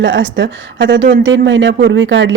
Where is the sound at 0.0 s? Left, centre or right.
Right.